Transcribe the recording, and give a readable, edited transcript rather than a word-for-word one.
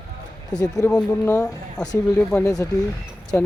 तर शेतकरी बंधूंना असे व्हिडिओ पाहण्यासाठी चॅनल.